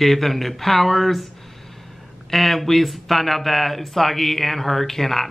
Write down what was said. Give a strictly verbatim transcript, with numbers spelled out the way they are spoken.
Gave them new powers. And we find out that Usagi and her cannot